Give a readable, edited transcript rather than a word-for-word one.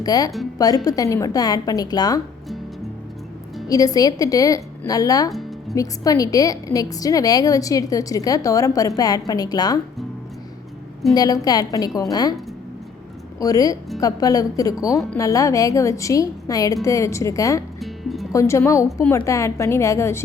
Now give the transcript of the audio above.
பருப்பு தண்ணி மட்டும் ஆட் பண்ணிக்கலாம். இதை சேர்த்துட்டு நல்லா மிக்ஸ் பண்ணிவிட்டு நெக்ஸ்ட்டு நான் வேக வச்சு எடுத்து வச்சுருக்க துவரம் பருப்பை ஆட் பண்ணிக்கலாம். இந்த அளவுக்கு ஆட் பண்ணிக்கோங்க. ஒரு கப் அளவுக்கு இருக்கும். நல்லா வேக வச்சு நான் எடுத்து வச்சுருக்கேன். கொஞ்சமாக உப்பு மட்டும் ஆட் பண்ணி வேக வச்சு.